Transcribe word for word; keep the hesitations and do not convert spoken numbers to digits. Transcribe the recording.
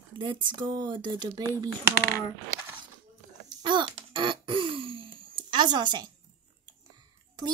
Let's go to the baby car. Oh, I was gonna say.